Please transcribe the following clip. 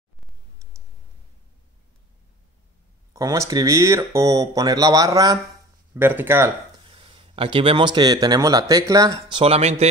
Cómo escribir o poner la barra vertical. Aquí vemos que tenemos la tecla, solamente.